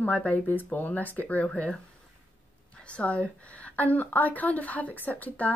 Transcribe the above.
My baby is born, let's get real here. So, and I kind of have accepted that.